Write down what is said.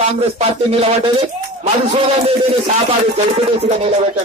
Congress party నిలబడ్డది. Madhusudan రెడ్డిని షాబాద్ జడ్పీటీసీగా నిలబెట్టారు.